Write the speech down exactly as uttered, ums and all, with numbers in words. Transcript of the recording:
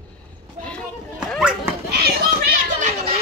Hey, you go red. Go back, go back.